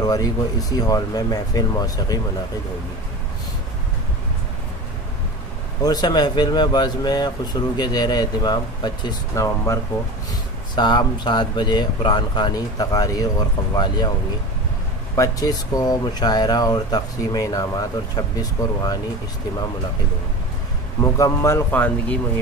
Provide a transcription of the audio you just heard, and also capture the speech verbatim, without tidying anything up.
फरवरी को इसी हॉल में महफ़िल मौसीक़ी मुनअकिद होगी। उर्स महफ़िल में बज़्म खुसरू के ज़ेर एहतमाम पच्चीस नवंबर को शाम सात बजे कुरान ख़ानी, तकारीर और क़व्वालियाँ होंगी। पच्चीस को मुशायरा और तक़सीम इनामात और छब्बीस को रूहानी इज्तिमा मुनअकिद होगा। मुकम्मल ख्वांदगी मुहिम।